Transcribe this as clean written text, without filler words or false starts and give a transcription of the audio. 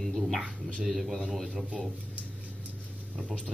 Ingrumà, come si dice qua da noi, troppo, troppo.